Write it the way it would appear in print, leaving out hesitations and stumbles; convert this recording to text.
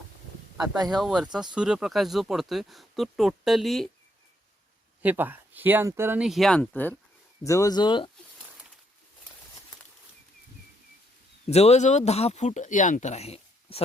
आता ह्या वरचा सूर्यप्रकाश जो पडतोय तो टोटली हे पहा, हे अंतर आणि हे अंतर जवळजवळ जवळजवळ 10 फूट या अंतर आहे.